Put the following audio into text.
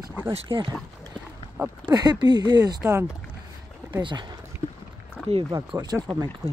Ikke også, skat? Og babyhesteren. Det passer. Det var godt, så får man.